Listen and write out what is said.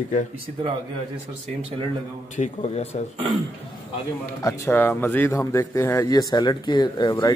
ठीक है। इसी तरह आगे आ जाए sir, same salad लगा हुआ। ठीक हो गया सर। आगे हमारा। अच्छा, मजीद हम देखते हैं ये सैलड की।